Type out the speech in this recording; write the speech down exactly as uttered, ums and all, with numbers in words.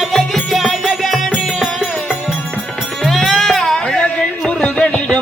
அழகுக்கு அழகான அழகன் முருகனிடம்.